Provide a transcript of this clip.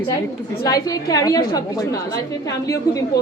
লাইফে ক্যারিয়ার সব কিছু না, লাইফে ফ্যামিলিও খুব ইম্পর্টেন্ট।